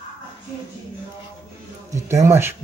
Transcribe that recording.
E tem umas